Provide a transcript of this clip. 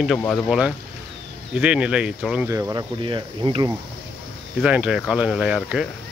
மீண்டும் அதுபோல் இதே நிலை தொடர்ந்து வரக்கூடிய இன்றும் இதுதான் இன்றைய காலநிலையாக இருக்குது.